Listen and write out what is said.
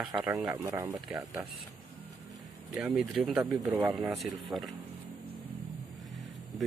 Karena nggak merambat ke atas. Dia Amydrium tapi berwarna silver.